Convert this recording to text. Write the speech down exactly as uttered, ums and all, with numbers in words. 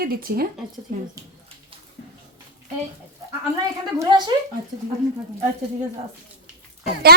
দিচ্ছি, হ্যাঁ। আচ্ছা ঠিক আছে। এই আমরা এখান থেকে ঘুরে আসি। আচ্ছা ঠিক আছে, আচ্ছা ঠিক আছে।